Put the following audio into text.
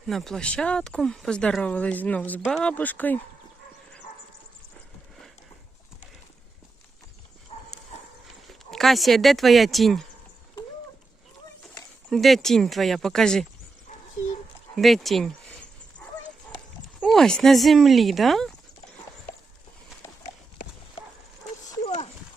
На площадку, поздоровались знов з бабушкою. Касія, де твоя тінь? Де тінь твоя? Покажи. Де тінь? Ось на землі, да? Що?